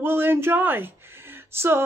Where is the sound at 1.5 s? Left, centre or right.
Right.